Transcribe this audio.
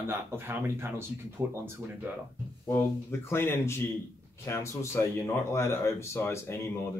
That of how many panels you can put onto an inverter? Well, the Clean Energy Council say you're not allowed to oversize any more than